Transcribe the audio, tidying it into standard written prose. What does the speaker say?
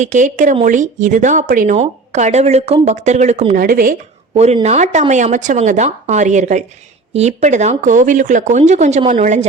கேட்கிற மொழி இதுதான் அப்படின்னும் கடவுளுக்கும் பக்தர்களுக்கும் நடுவே ஒரு நாட்டாமை அமைச்சவங்க தான் ஆரியர்கள். இப்படிதான் கோவிலுக்குள்ள கொஞ்சம் கொஞ்சமா நுழைஞ்ச.